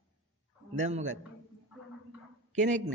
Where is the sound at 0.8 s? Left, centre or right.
Centre.